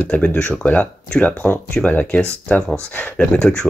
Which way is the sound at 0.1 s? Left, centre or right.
Left.